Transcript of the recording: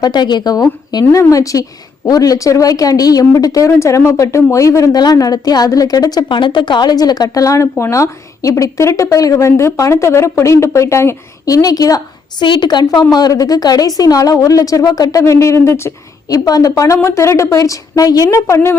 அப்பத்தா கேட்கவும், என்ன மச்சி 1 லட்ச ரூபாய்க்காண்டி எம்பிட்டு தேரும் சிரமப்பட்டு மொய் விருந்தெல்லாம் நடத்தி அதுல கிடைச்ச பணத்தை காலேஜில் கட்டலான்னு போனா இப்படி திருட்டு பயலுக்கு வந்து பணத்தை வேற பொடின்ட்டு போயிட்டாங்க. இன்னைக்குதான் சீட்டு கன்ஃபார்ம் ஆகுறதுக்கு கடைசி நாளா 1 லட்ச ரூபாய் கட்ட வேண்டி இருந்துச்சு. இப்போ அந்த பணமும் திருட்டு போயிடுச்சு. நான் என்ன பண்ணுவேன்?